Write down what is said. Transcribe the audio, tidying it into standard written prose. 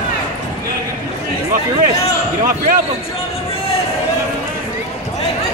Get him off your wrist. Get him off your elbow.